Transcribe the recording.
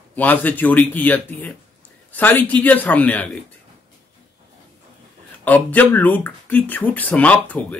वहां से चोरी की जाती है, सारी चीजें सामने आ गई थी। अब जब लूट की छूट समाप्त हो गई।